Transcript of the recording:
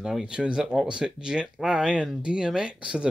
Now he turns up opposite Jet Li and DMX as a